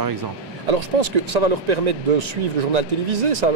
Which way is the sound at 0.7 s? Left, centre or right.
Right.